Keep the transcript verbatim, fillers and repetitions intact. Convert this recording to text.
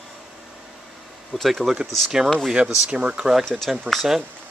We'll take a look at the skimmer. We have the skimmer cracked at ten percent.